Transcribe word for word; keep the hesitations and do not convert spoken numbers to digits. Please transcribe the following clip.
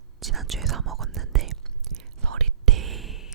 지난주에 사 먹었는데 서리태.